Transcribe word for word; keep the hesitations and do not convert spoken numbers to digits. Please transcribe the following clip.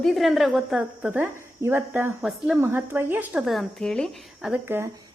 ಓದಿದ್ರಿ ಅಂದ್ರೆ ಗೊತ್ತಾಗ್ತದ ಇವತ್ತು ಹೊಸ್ಲು ಮಹತ್ವ ಎಷ್ಟದ ಅಂಥೇಳಿ. ಅದಕ್ಕೆ.